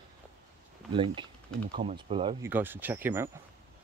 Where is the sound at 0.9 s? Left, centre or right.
Centre.